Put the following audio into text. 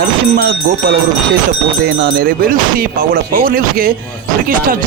ನರಸಿಂಹ ಗೋಪಾಲ್ ಅವರು ವಿಶೇಷ ಪೂಜೆಯನ್ನು ನೆರವೇರಿಸಿ ಪಾವಗಡ ಪವರ್ ನ್ಯೂಸ್ಗೆ ಶ್ರೀಕೃಷ್ಣ.